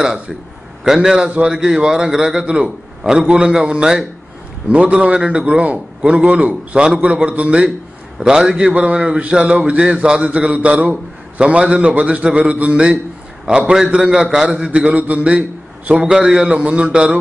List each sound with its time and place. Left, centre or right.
0.8 s a man's voice: centre
8.2 s a man's voice: centre
8.5 s a man's voice: right
14.7 s a man's voice: right